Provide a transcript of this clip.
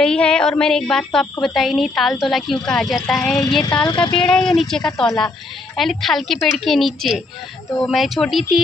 रही है। और मैंने एक बात तो आपको बताई नहीं, ताल तोला क्यों कहा जाता है। ये ताल का पेड़ है या नीचे का तोला, यानी थाल के पेड़ के नीचे। तो मैं छोटी थी।